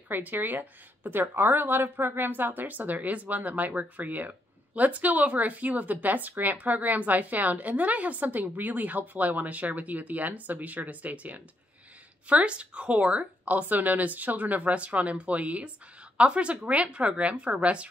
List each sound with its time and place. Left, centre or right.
0.1 s a woman's voice: right